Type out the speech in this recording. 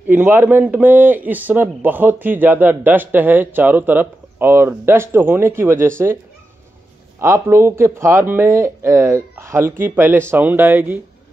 Environment में इस समय बहुत ही ज़्यादा डस्ट है चारों तरफ, और डस्ट होने की वजह से आप लोगों के फार्म में हल्की पहले साउंड आएगी।